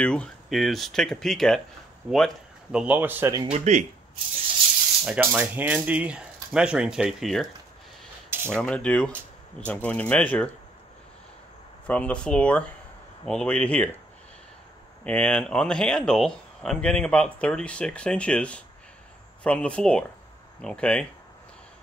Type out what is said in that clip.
Do is take a peek at what the lowest setting would be. I got my handy measuring tape here. What I'm going to do is I'm going to measure from the floor all the way to here. And on the handle, I'm getting about 36 inches from the floor, okay?